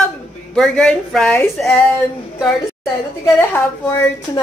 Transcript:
Burger and fries, and Carlos said, what you gonna have for tonight?